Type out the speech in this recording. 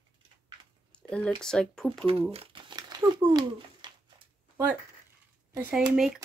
It looks like poo-poo. Poo-poo. What? That's how you make